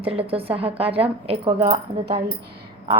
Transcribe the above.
మిత్రులతో సహకారం ఎక్కువగా అందుతాయి.